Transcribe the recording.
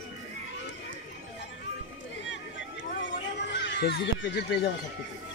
ফেসবুকের পেজে পেয়ে যাবো সব কিছু।